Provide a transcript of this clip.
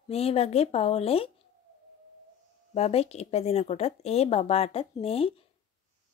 මේ වගේ පවුලේ බබෙක් ඉපදෙනකොටත් ඒ බබාටත් මේ.